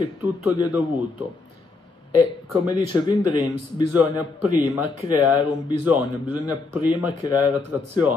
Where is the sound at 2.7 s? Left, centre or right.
Centre.